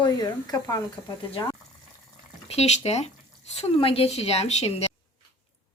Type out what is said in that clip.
Koyuyorum. Kapağını kapatacağım. Pişti. Sunuma geçeceğim şimdi.